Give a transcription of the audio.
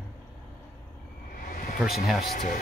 The person has to